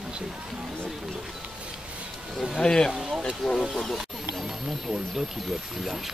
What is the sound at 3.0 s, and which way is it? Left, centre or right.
Speech, right.